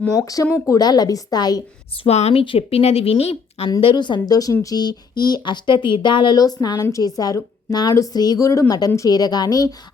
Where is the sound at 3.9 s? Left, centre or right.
Left.